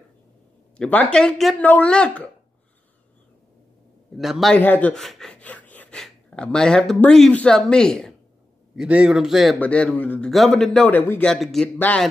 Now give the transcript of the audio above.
If I can't get no liquor, and I might have to breathe something in. You dig what I'm saying? But then the governor know that we got to get by.